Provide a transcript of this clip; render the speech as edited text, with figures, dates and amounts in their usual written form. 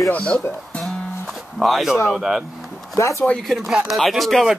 We don't know that. I don't know that. That's why you couldn't pass. I just got my